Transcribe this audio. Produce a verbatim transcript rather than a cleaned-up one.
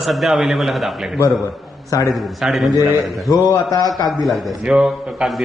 सध्या अवेलेबल आहेत आपल्याकडे. बरोबर, साडेतीन. साडेतीन फुटापर्यंत. म्हणजे ह्यो आता कागदी लागतोय. ह्यो कागदी.